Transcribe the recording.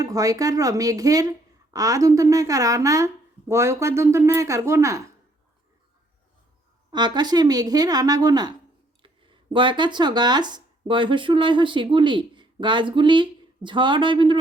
ঘয়কার র মেঘের, আ দন্তন্যয়কার আনা, গয়কার দন্তন্যয়কার গোনা, আকাশে মেঘের আনাগোনা। গয়কার ছ গাছ, গয়হস্যু লয় হসি গুলি, গাছগুলি, ঝ ডয়বিন্দু।